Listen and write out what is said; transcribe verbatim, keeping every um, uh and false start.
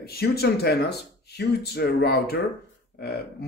Huge antennas, huge uh, router, uh,